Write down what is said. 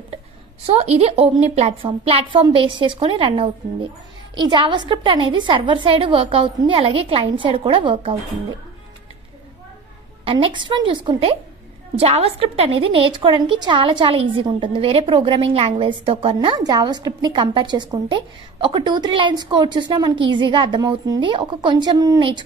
So ఇది omni platform base చేసుకొని run అవుతుంది. ఈ జావాస్క్రిప్ట్ అనేది server side work అవుతుంది, అలాగే క్లయింట్ సైడ్ కూడా వర్క్ అవుతుంది. And next one చూసుకుంటే జావాస్క్రిప్ట్ అనేది నేర్చుకోవడానికి చాలా చాలా ఈజీగా ఉంటుంది. వేరే ప్రోగ్రామింగ్ లాంగ్వేజ్తో కన్నా జావాస్క్రిప్ట్ని కంపేర్ చేసుకుంటే ఒక 2-3 లైన్స్ కోడ్ చూసినా మనకి ఈజీగా అర్థమవుతుంది. ఒక కొంచెం.